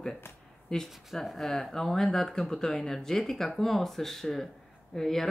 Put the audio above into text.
Deci, la un moment dat, câmpul tău energetic acum o să-și